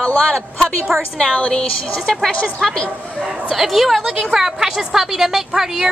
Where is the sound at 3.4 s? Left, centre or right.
Centre.